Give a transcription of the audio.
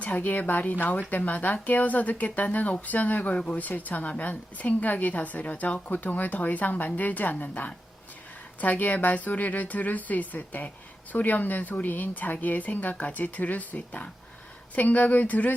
자기의 말이 나올 때마다 깨어서 듣겠다는 옵션을 걸고 실천하면 생각이 다스려져 고통을 더 이상 만들지 않는다. 자기의 말소리를 들을 수 있을 때 소리 없는 소리인 자기의 생각까지 들을 수 있다. 생각을 들을